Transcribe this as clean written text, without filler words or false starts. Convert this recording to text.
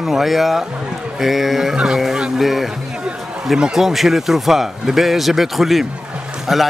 היה למקום של תרופה, באיזה בית חולים. על.